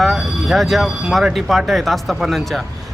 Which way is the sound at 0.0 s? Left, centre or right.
Centre.